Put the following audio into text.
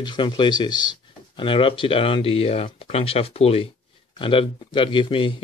Different places, and I wrapped it around the crankshaft pulley, and that gave me